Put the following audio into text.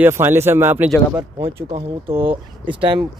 ये फाइनली से मैं अपनी जगह पर पहुंच चुका हूं। तो इस टाइम।